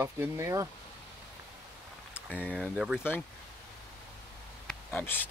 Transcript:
In there and everything. I'm